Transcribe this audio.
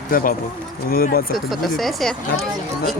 На папу. Он улыбаться Тут хоть будет. Фотосесія. І